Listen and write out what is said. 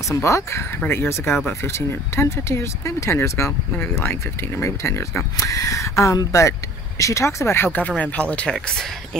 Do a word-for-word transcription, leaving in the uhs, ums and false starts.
Awesome book. I read it years ago, about fifteen, ten, fifteen years, maybe ten years ago. I may be lying, fifteen or maybe ten years ago. Um, but she talks about how government politics